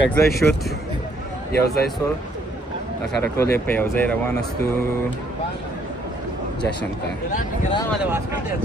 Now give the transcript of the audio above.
یک ځای شد، یو ځای سول، بالاخره ټول په یو ځای روان استو جشن ته.